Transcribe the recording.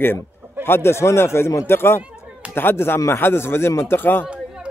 حدث هنا في هذه المنطقة، تحدث عما حدث في هذه المنطقة.